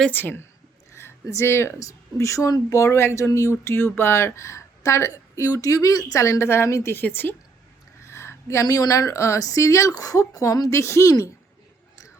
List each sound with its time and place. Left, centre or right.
0.1 s a woman's voice: left
1.3 s speech: left
1.8 s speech: left
6.9 s a woman's voice: left
8.1 s a sound: left
8.6 s speech: left